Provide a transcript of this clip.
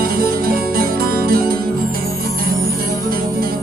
(no speech)